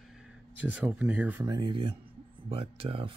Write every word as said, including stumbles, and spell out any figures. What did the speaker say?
Just hoping to hear from any of you. But uh,